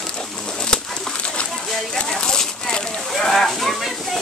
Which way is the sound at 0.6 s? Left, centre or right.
Centre.